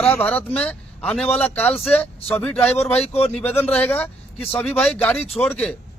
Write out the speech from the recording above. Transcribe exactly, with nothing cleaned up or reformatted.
भारत में आने वाला काल से सभी ड्राइवर भाई को निवेदन रहेगा कि सभी भाई गाड़ी छोड़ के।